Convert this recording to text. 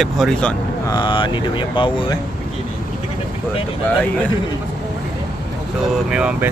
Horizon. Ha, ni dia punya power eh. Apa terbaik eh. So memang best.